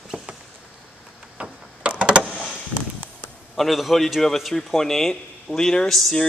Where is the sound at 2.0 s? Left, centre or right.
Right.